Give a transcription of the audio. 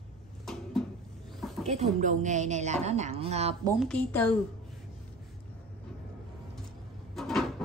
Cái thùng đồ nghề này là nó nặng 4,4 kg.